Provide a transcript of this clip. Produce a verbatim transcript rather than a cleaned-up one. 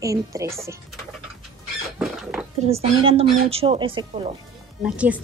en trece. Pero se está mirando mucho ese color. Aquí está.